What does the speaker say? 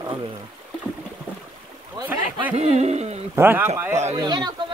¿Ah?